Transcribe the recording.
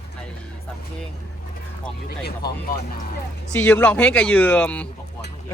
ไอ้สำเพ็งของยุค ไปเก็บของก่อนนะ สิยืมลองเพลงก็ยืม บอกก่อน